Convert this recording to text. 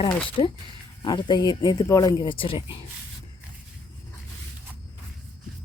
வச்சுட்டு அடுத்த இது போல் இங்கே வச்சிடுறேன்.